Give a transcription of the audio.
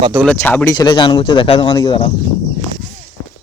কতগুলো ছাবড়ি ছেলে চান করছে, দেখা তোমাদেরকে, দাঁড়াও।